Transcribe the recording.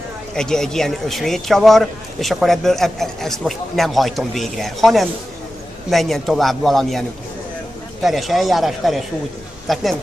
Egy ilyen svéd csavar, és akkor ebből ezt most nem hajtom végre, hanem menjen tovább valamilyen peres eljárás, peres út, tehát nem.